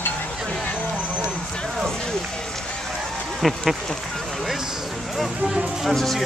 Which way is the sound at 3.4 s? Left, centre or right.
Centre.